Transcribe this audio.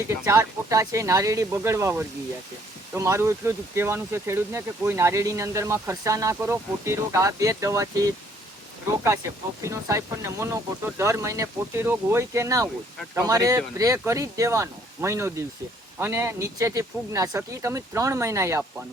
કે ચાર ફોટા છે, નારેડી બગડવા વર્ગી ગયા છે. તો મારું એટલું જ કહેવાનું છે ખેડૂતને કે કોઈ નારેડીની અંદરમાં ખર્ચા ના કરો. પોટી રોગ આ બે જ દવાથી રોકાશે, પ્રોફિનો સાયફર ને મોનોકોટો. દર મહિને પોટી રોગ હોય કે ના હોય, તમારે સ્પ્રે કરી જ દેવાનો મહિનો દિવસે. અને નીચેથી ફૂગનાશક એ તમે 3 મહિના આપવાનું.